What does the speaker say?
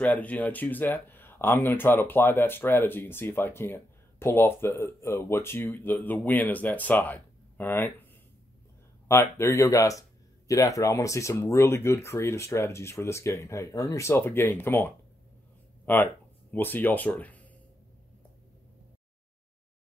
Strategy, and I choose that. I'm going to try to apply that strategy and see if I can't pull off the win as that side. All right. All right, there you go, guys. Get after it. I want to see some really good creative strategies for this game. Hey, earn yourself a game. Come on. All right, we'll see y'all shortly.